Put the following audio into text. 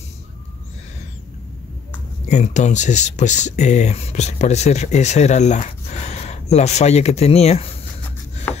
Entonces, pues al parecer esa era la falla que tenía.